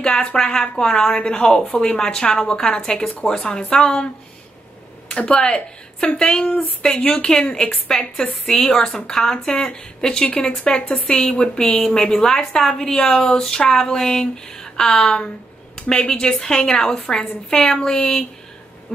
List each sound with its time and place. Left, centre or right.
0.0 s a woman's voice: centre
5.1 s a woman's voice: centre